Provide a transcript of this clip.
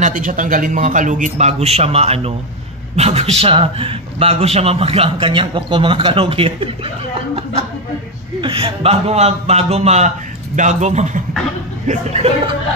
Natin siya tanggalin, mga kalugit, bago siya maano, bago siya mamaga ang kanyang kuko, mga kalugit. Bago ma.